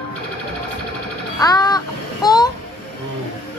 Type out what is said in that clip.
아, 4?